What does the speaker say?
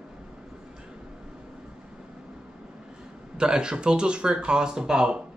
The extra filters for it cost about